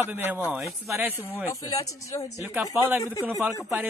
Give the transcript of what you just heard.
Meu irmão, a gente se parece muito. É o filhote de Jordi. Ele fica pau da vida quando eu falo que eu pareço.